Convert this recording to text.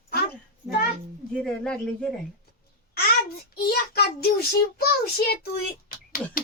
आता जिरे लागले जिरायला. आज एका दिवशी पाऊस येतोय.